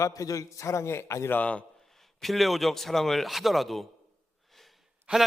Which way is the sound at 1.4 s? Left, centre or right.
Left.